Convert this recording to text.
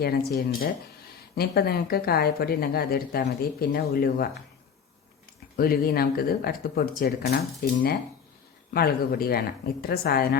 ചെയ്യുന്നത്. ഇനിയിപ്പോൾ നിങ്ങൾക്ക് കായപ്പൊടി ഉണ്ടെങ്കിൽ അതെടുത്താൽ മതി. പിന്നെ ഉലുവി നമുക്കിത് വറുത്ത് പൊടിച്ചെടുക്കണം. പിന്നെ മുളക് പൊടി വേണം. ഇത്ര സാധനം.